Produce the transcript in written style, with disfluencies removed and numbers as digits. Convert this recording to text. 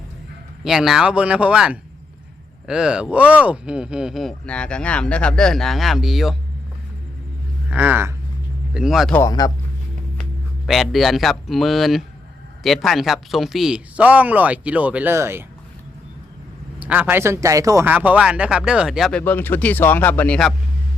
แง่งหนามาเบิ่งนะพ่อว่าน เออโว้วหูหูหูหนาก็งามนะครับ เด้อหนางามดีอยู่ เป็นงัวทองครับ8 เดือนครับ17,000ครับส่งฟรี200 กิโลไปเลย ใครสนใจโทรหาพ่อว่านนะครับ เด้อเดี๋ยวไปเบิ่งชุดที่สองครับวันนี้ครับ